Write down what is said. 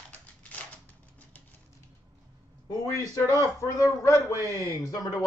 We start off for the Red Wings, number to